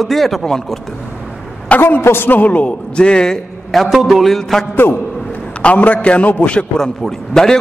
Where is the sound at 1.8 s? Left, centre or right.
Left.